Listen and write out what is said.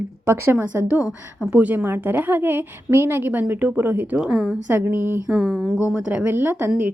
ಪಕ್ಷಮಾಸದ್ದು ಪೂಜೆ ಮಾಡ್ತಾರೆ. ಹಾಗೆ ಮೇನಾಗಿ ಬಂದುಬಿಟ್ಟು ಪುರೋಹಿತರು ಸಗಣಿ, ಗೋಮೂತ್ರ ಇವೆಲ್ಲ ತಂದು.